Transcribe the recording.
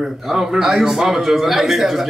I don't remember your mama jokes. I know niggas just